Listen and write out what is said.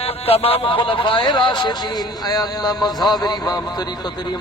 তামাম খোলাফায়ে রাশেদিন, আয় আল্লাহ, মাযহাবের ইমাম, তরিকতের।